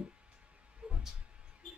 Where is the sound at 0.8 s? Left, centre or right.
Right.